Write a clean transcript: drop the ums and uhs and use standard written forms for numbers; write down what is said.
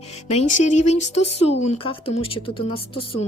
На інший рівень в стосунках, тому що тут у нас стосунки.